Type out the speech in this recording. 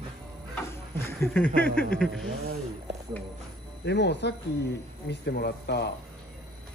そう。でもさっき見せてもらった。